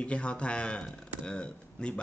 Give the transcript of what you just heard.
គេហៅថានេះ។